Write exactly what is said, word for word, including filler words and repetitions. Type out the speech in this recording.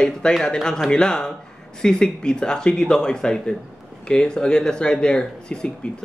Ito tayo natin ang kanilang sisig pizza. Actually, dito ako excited. Okay, so again, let's try their sisig pizza.